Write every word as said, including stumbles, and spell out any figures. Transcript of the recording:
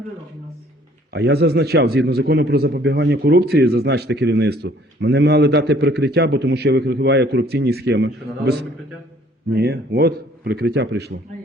Було в нас. А я зазначав, згідно закону про запобігання корупції, зазначте керівництво, мене мали дати прикриття, бо тому що я викриваю корупційні схеми. Що, надали Без... прикриття? Ні, от прикриття прийшло.